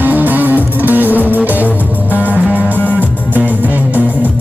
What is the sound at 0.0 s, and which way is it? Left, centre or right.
Music, right.